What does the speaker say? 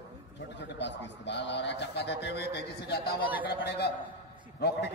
छोटे छोटे पास के इस्तेमाल और चक्का देते हुए तेजी से जाता हुआ देखना पड़ेगा। रोकने।